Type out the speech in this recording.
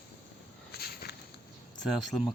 Це слимак.